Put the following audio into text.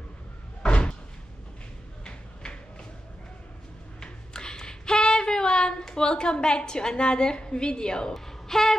Hey everyone, welcome back to another video. Hey.